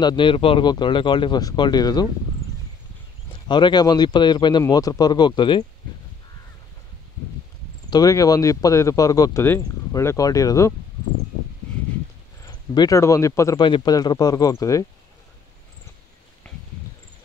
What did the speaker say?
15 ರೂಪಾಯಿವರೆಗೂ ಹೋಗ್ತದೆ. ಒಳ್ಳೆ quality, first quality ಇರೋದು. ಅವರೆಕಾಯಿ ಬಂದು 25 ರೂಪಾಯಿಂದ 30 ರೂಪಾಯಿವರೆಗೂ ಹೋಗ್ತದೆ. ತೊಗರಿಕಾಯಿ ಬಂದು 25 ರೂಪಾಯಿವರೆಗೂ ಹೋಗ್ತದೆ, ಒಳ್ಳೆ ಕ್ವಾಲಿಟಿ ಇರೋದು. ಬೀಟ್ರೋಟ್ ಬಂದು 20 ರೂಪಾಯಿಂದ 22 ರೂಪಾಯಿವರೆಗೂ ಹೋಗ್ತದೆ.